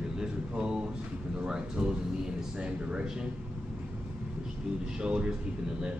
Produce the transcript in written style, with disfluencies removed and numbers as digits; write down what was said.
Your lizard pose, keeping the right toes and knee in the same direction. Push through the shoulders, keeping the left